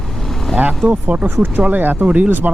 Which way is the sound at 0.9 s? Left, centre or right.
Right.